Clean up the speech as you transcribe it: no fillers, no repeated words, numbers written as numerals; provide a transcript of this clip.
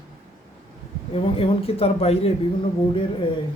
এবং এমনকি তার বাইরে বিভিন্ন বোর্ডের।